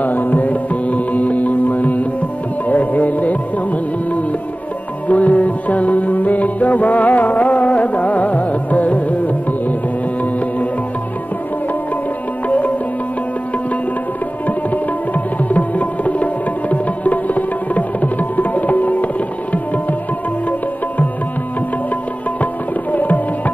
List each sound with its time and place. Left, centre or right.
0.0 s music: left
12.4 s music: left
14.7 s tabla: left
22.4 s tabla: left